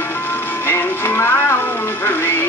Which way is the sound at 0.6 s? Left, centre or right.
Left.